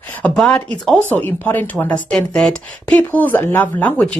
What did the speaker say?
But it's also important to understand that people's love languages